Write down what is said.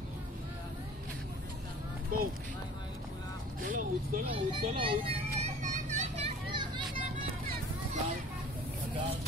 בואו. לא לרוץ, לא לרוץ, לא לרוץ. הדר.